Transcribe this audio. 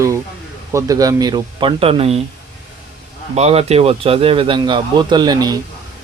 కొద్దిగా మీరు పంటని బాగా తీయవచ్చు. అదేవిధంగా భూతల్లిని.